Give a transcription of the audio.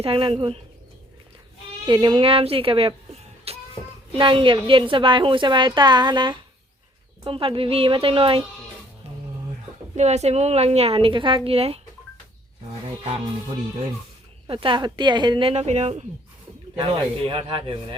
ทางนั้นพุ่น เห็นงามๆสิก็แบบ นั่งแบบเย็นสบายหูสบายตาหั้นนะ ลมพัดวีวีมาจังหน่อย หรือว่าใส่มุ้งหลังหยานี่ก็คักอยู่ได้ ถ้าได้ตังค์นี่พอดีเลย เอาตาเขาเตี้ยเห็นได้เนาะพี่น้อง จะร้อย ที่เขาท่าถึงแล้